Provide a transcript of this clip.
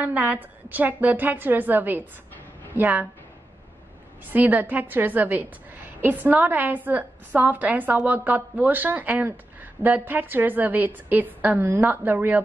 That check the textures of it. Yeah, see the textures of it. It's not as soft as our got version, and the textures of it is not the real.